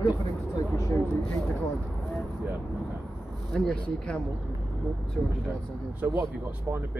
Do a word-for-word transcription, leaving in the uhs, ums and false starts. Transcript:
I offered him to take his shoes, he, he declined. Yeah, okay. And yes, he can walk, walk two hundred yards down here. So what have you got? Spina.